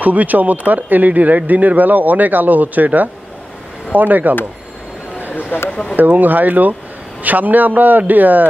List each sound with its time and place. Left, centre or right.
0.0 s speech: right
5.3 s speech: left
5.9 s speech: right